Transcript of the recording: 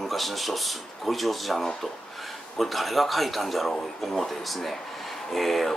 昔の人すっごい上手じゃのと、これ誰が描いたんじゃろう思うてですね、